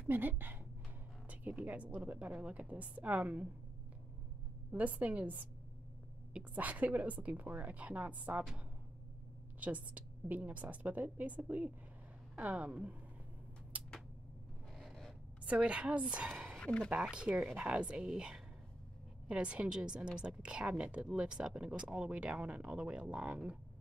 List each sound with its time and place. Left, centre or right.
0.1 s a woman's voice: right
1.6 s a woman's voice: right
4.7 s a woman's voice: right
9.6 s a woman's voice: right
13.7 s a sound: right
14.8 s writing: centre
15.5 s a woman's voice: right
16.5 s speech: left
17.0 s a woman's voice: centre